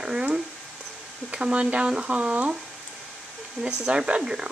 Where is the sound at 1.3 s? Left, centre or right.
Right.